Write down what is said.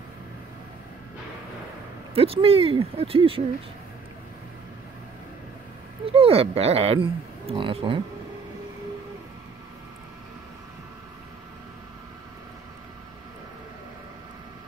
It's me, a t-shirt. It's not that bad, honestly.